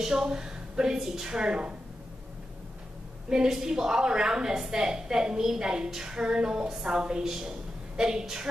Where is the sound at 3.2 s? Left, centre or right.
Centre.